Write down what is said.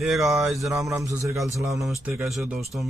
Hey guys, Ram Ram, सत श्री अकाल, सलाम, नमस्ते। कैसे हो दोस्तों?